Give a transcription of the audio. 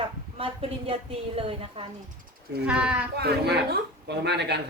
มาปริญญาตรีเลยนะคะนี่ คือ ค่ะ ความสามารถในการ